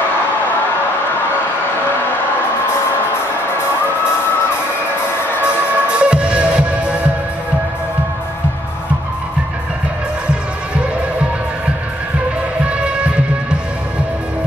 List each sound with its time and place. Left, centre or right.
5.4 s music: centre
12.6 s music: centre